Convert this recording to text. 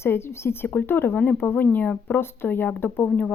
Всі ці культури, вони повинні просто як доповнювати.